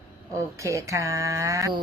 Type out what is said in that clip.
โอเคค่ะ